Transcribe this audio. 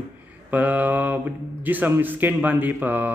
په جسم skin باندې، په.